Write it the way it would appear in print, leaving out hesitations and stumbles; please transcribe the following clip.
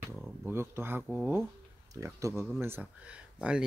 또 목욕도 하고 또 약도 먹으면서 빨리.